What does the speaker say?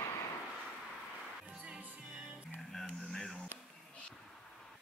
En de Nederlandse.